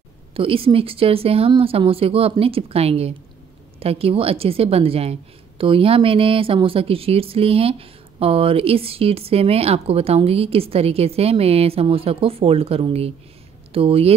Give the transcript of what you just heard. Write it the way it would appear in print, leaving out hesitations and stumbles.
तो इस मिक्सचर से हम समोसे को अपने चिपकाएंगे ताकि वो अच्छे से बंध जाएं। तो यहाँ मैंने समोसा की शीट्स ली हैं और इस शीट से मैं आपको बताऊंगी कि किस तरीके से मैं समोसा को फोल्ड करूंगी। तो ये